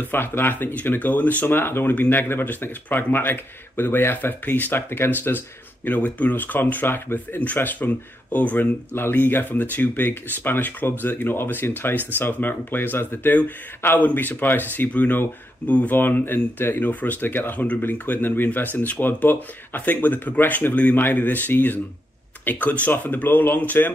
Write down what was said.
The fact that I think he's going to go in the summer. I don't want to be negative. I just think it's pragmatic with the way FFP stacked against us, you know, with Bruno's contract, with interest from over in La Liga from the two big Spanish clubs that, you know, obviously entice the South American players as they do. I wouldn't be surprised to see Bruno move on and, you know, for us to get that 100 million quid and then reinvest in the squad. But I think with the progression of Lewis Miley this season, it could soften the blow long term.